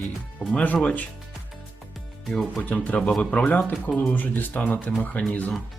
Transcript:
Обмежувач. Його потім треба виправляти, коли ви вже дістанете механізм.